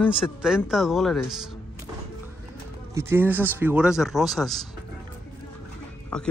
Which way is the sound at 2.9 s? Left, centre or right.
Centre.